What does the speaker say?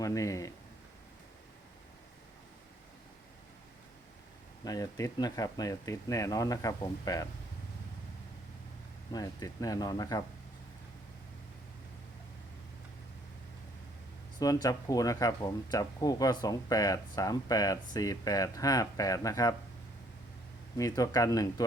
วันนี้ น่าจะติดนะครับน่าจะติดแน่นอนนะครับผม8น่าจะติดแน่นอนนะครับ ส่วนจับคู่นะครับผมจับคู่ก็28 38 48 58นะครับ มีตัวกัน1ตัว